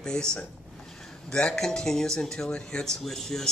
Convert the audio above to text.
Basin. That continues until it hits with this.